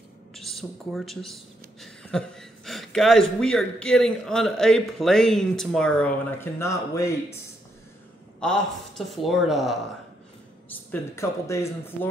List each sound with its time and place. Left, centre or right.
0.3 s speech: centre
8.4 s speech: centre
10.7 s speech: centre